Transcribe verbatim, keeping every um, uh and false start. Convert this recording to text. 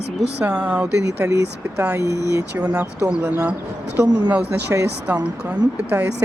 З буса один італієць питає її, чи вона втомлена. Втомлена означає stanca. Ну, питає.